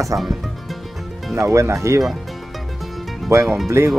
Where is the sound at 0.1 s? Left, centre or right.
Right.